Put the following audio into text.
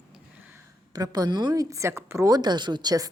Пропонується к продажу.